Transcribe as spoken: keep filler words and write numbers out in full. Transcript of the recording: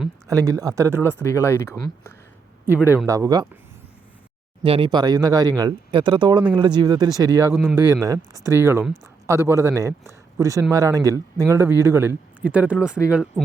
അല്ലെങ്കിൽ അത്തരത്തിലുള്ള സ്ത്രീകളായിരിക്കും ഇവിടെ ഉണ്ടാവുക. ഞാൻ ഈ പറയുന്ന കാര്യങ്ങൾ എത്രത്തോളം നിങ്ങളുടെ ജീവിതത്തിൽ ശരിയാകുന്നുണ്ട് എന്ന് സ്ത്രീകളും അതുപോലെ തന്നെ പുരുഷന്മാരാണെങ്കിൽ നിങ്ങളുടെ വീടുകളിൽ ഇത്തരത്തിലുള്ള സ്ത്രീകൾ.